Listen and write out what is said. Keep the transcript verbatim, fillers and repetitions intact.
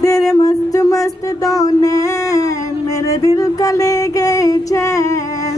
तेरे मस्त मस्त दो नैन मेरे दिल का ले गए चैन।